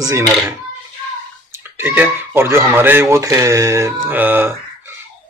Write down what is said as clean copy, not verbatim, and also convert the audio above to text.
Zener हैं, ठीक है। और जो हमारे वो थे।